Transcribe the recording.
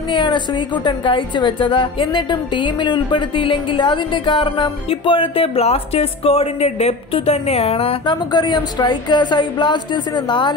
തന്നെയാണ് ശ്രീകുട്ടൻ കാഴ്ചവെച്ചത്. എന്നിട്ടും ടീമിൽ ഉൾപ്പെടുത്തിയില്ലെങ്കിൽ അതിന്റെ കാരണം ഇപ്പോഴത്തെ ബ്ലാസ്റ്റേഴ്സ് സ്ക്വാഡിന്റെ ഡെപ്ത് തന്നെയാണ്. നമുക്കറിയാം, സ്ട്രൈക്കേഴ്സായി ബ്ലാസ്റ്റേഴ്സിന് 4